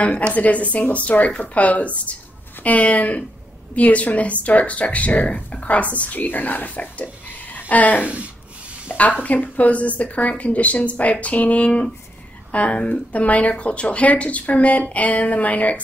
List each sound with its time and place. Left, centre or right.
0.3 s speech: left